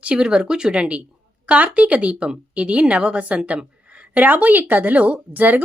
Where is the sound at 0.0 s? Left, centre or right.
Right.